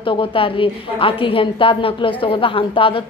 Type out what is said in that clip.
ತೊಗೋತಾರೆ ರೀ. ಆಕಿಗೆ ಎಂಥದ್ದು ನಕ್ಲೆಸ್ ತೊಗೋದ ಅಂಥದ್ದು.